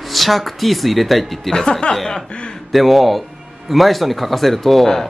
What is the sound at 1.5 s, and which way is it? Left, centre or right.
Mantra, left.